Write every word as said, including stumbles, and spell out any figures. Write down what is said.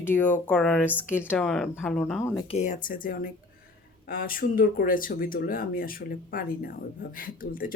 Video করার স্কিলটা ভালো না। অনেকেই আছে যে অনেক সুন্দর করে ছবি তোলে, আমি আসলে পারি না ওইভাবে তুলতে।